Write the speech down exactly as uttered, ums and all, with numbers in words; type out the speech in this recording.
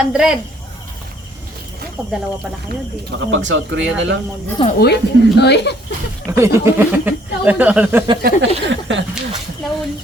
Hundred. Oh, pag dalawa pala kayo, di. Makapag South Korea na lang. Uy! Uy! Naul.